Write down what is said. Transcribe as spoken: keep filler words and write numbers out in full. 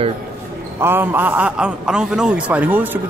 Um, I, I I don't even know who he's fighting. Who is Triple